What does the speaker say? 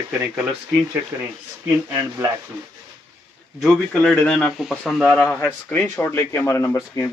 करें, colour scheme check करें, skin and black में। जो भी कलर डिजाइन आपको पसंद आ रहा है स्क्रीनशॉट लेके हमारे नंबर स्क्रीन।